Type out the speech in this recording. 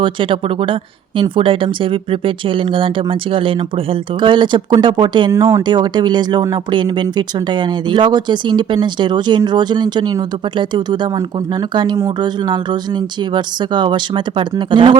వచ్చేటప్పుడు కూడా నేను ఫుడ్ ఐటమ్స్ ఏవి ప్రిపేర్ చేయలేను కదా, అంటే మంచిగా లేనప్పుడు హెల్త్. ఇలా చెప్పుకుంటా పోతే ఎన్నో ఉంటాయి. ఒకటే విలేజ్ లో ఉన్నప్పుడు ఎన్ని బెనిఫిట్స్ ఉంటాయి అనేది. బ్లాగ్ వచ్చేసి ఇండిపెండెన్స్ డే రోజు. ఎన్ని రోజుల నుంచో నేను దుప్పట్లు అయితే ఉతుకుదాం అనుకుంటున్నాను, కానీ 3 రోజులు 4 రోజుల నుంచి వరుసగా వర్షం అయితే పడుతుంది కదా.